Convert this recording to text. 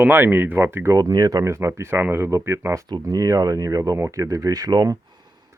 Co najmniej 2 tygodnie, tam jest napisane, że do 15 dni, ale nie wiadomo, kiedy wyślą.